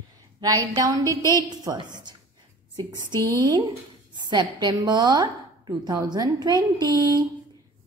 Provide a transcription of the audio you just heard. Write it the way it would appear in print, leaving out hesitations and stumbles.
Write down the date first. 16 September 2020.